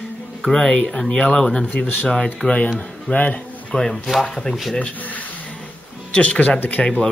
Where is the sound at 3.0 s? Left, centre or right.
Left.